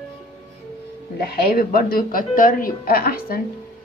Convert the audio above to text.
اللي حابب برضو يكتر يبقى أحسن.